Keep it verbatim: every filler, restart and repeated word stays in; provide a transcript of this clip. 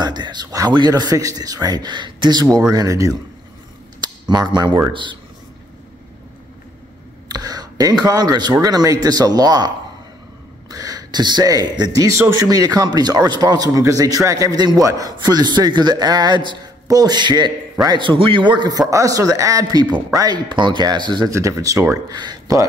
This. How are we gonna fix this, right? This is what we're gonna do. Mark my words. In Congress, we're gonna make this a law to say that these social media companies are responsible because they track everything, what? For the sake of the ads? Bullshit, right? So who you working for, us or the ad people, right? You punk asses, that's a different story. But